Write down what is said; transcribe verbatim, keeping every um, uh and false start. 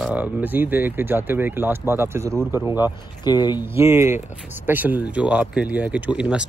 मज़ीद एक जाते हुए एक लास्ट बात आपसे ज़रूर करूँगा कि ये स्पेशल जो आपके लिए है कि जो इन्वेस्ट।